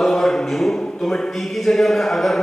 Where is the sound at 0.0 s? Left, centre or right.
Centre.